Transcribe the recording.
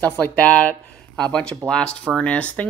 Stuff like that. A bunch of blast furnace, things.